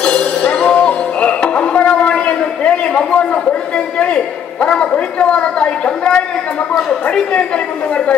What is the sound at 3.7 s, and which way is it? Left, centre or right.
A woman's voice, left.